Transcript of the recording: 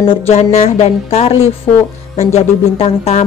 Nurjanah dan Carly Fu menjadi bintang tamu.